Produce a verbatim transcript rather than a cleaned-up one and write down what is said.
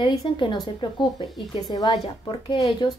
Le dicen que no se preocupe y que se vaya porque ellos